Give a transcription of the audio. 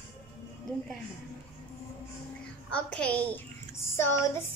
Doon ka. Okay, so this